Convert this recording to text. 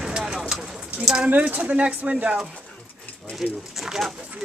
You got to move to the next window. I do. Yeah.